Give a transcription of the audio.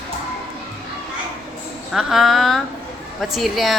હા, પછી.